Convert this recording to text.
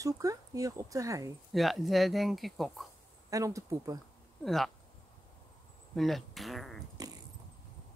Zoeken hier op de hei. Ja, dat denk ik ook. En om te poepen. Ja.